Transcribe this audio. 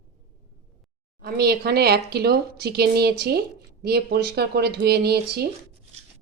আমি এখানে 1 kilo chicken নিয়েছি, দিয়ে পরিষ্কার করে ধুয়ে নিয়েছি।